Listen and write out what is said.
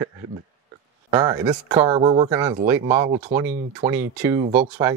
All right, this car we're working on is late model 2022 Volkswagen.